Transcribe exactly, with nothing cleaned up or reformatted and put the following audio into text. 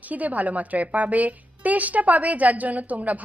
খিদে ভালো মাত্রায় পাবে, তেষ্টা পাবে, যার জন্য তোমরা।